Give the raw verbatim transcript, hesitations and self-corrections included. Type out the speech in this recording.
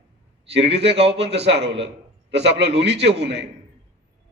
शिर्डीचं गाव पण जसं हरवलं तसं आपलं लोणीचे होऊ नये.